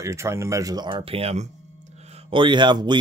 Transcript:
You're trying to measure the RPM, or you have